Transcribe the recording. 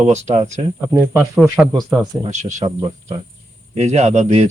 বস্তা আছে? আপনি 507 বস্তা আছে। 507 বস্তা। এই যে আদা দিয়ে।